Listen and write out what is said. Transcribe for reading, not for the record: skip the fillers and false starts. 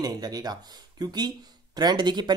नहीं लगेगा, क्योंकि ट्रेंड देखिए पहले।